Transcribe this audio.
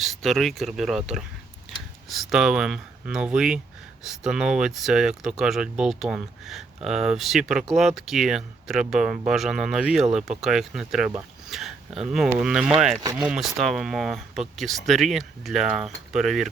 Старий карбюратор. Ставимо новий, становиться, як то кажуть, болтон. Всі прокладки треба бажано нові, але поки їх не треба. Ну, немає, тому ми ставимо поки старі для перевірки.